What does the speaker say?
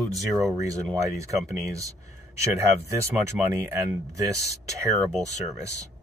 Zero reason why these companies should have this much money and this terrible service.